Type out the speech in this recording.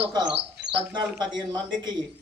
ఒక 14-15 మందికి.